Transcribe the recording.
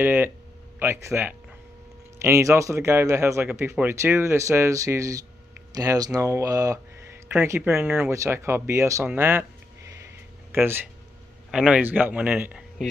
It like that. And he's also the guy that has like a P42 that says he has no current keeper in there, which I call BS on that, because I know he's got one in it.